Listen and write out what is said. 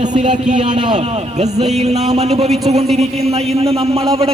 മനസ്സിലാക്കിയാണ് ഗസയിൽ നാം അനുഭവിച്ചു കൊണ്ടിരിക്കുന്ന ഇന്ന് നമ്മൾ അവിടെ.